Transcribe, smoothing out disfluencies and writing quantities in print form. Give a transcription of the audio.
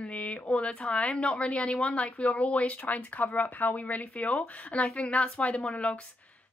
All the time. Not really anyone. Like, we are always trying to cover up how we really feel, and I think that's why the monologues